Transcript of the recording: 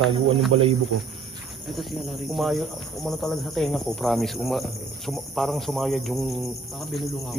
Taguan yung balahibo ko. Ito siya na rin. Umano talaga sa tenga ko, promise. Parang sumayad yung Baka binulungan.